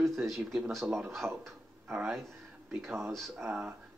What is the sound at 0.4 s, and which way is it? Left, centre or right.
Speech, centre.